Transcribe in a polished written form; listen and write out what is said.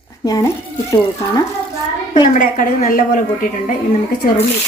ഞാൻ ഇട്ട് കൊടുക്കുകയാണ്. ഇപ്പോൾ നമ്മുടെ കടുക് നല്ലപോലെ പൊട്ടിയിട്ടുണ്ട്. ഇനി നമുക്ക് ചെറുള്ളി.